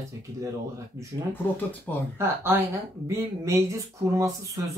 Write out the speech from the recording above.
Milletvekilleri olarak düşünün. Prototip hali. Ha, aynen, bir meclis kurması sözü.